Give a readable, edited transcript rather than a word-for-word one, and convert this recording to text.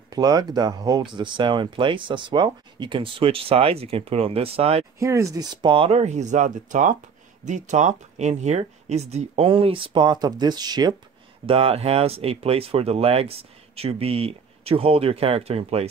Plug that holds the cell in place as well. You can switch sides, you can put on this side. Here is the spotter, he's at the top. The top in here is the only spot of this ship that has a place for the legs to hold your character in place.